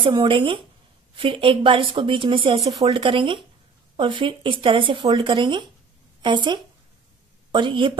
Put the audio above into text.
से मोड़ेंगे, फिर एक बार इसको बीच में से ऐसे फोल्ड करेंगे और फिर इस तरह से फोल्ड करेंगे ऐसे, और ये।